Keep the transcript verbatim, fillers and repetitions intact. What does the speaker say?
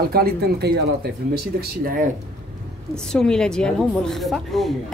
ال qualité نقية لطيفة، ماشي داكشي العادي. السميله ديالهم والخفه.